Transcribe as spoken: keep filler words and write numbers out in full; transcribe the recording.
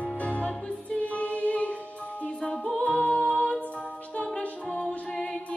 Отпусти и забудь, что прошло уже.